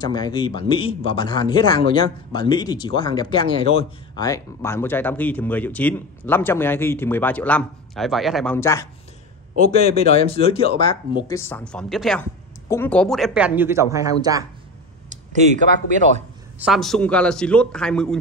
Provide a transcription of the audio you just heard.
112GB bản Mỹ và bản Hàn thì hết hàng rồi nhá. Bản Mỹ thì chỉ có hàng đẹp keng như này thôi. Đấy, bản 128GB thì 10 triệu 9, 512GB thì 13 triệu 5. Đấy, và S23 Ultra. Ok, bây giờ em sẽ giới thiệu các bác một cái sản phẩm tiếp theo cũng có bút S Pen như cái dòng 22 Ultra. Thì các bác cũng biết rồi, Samsung Galaxy Note 20.